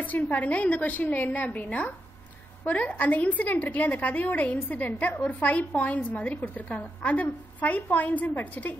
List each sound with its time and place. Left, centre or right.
0.0 s a woman's voice: left